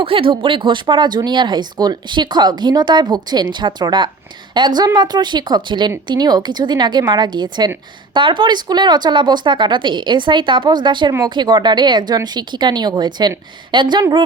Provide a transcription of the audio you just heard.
মুখে Dhupguri Ghoshpara junior high school. শিক্ষক হীনতায় ভুগছেন ছাত্ররা। একজন মাত্র শিক্ষক ছিলেন, তিনিও কিছুদিন আগে মারা গিয়েছেন। তারপর স্কুলের অচলাবস্থা কাটাতে এসআই তাপস দাসের মৌখিক অর্ডারে একজন শিক্ষিকা নিয়োগ হয়েছেন। একজন গ্রুপ।